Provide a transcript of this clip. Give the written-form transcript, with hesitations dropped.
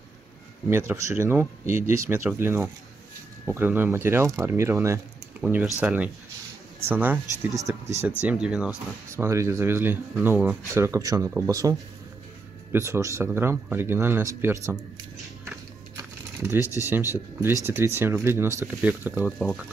Метров в ширину и 10 метров в длину. Укрывной материал армированный, универсальный. Цена 457,90. Смотрите, завезли новую сырокопченую колбасу. 560 грамм, оригинальная с перцем. 237 рублей 90 копеек такая вот палка.